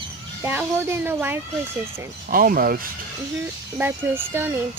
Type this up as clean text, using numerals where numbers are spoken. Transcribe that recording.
That holding the wiper system. Almost. But you still need